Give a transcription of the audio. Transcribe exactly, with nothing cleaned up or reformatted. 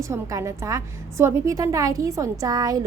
ชมกันนะจ๊ะ ส่วนพี่ๆท่านใดที่สนใจ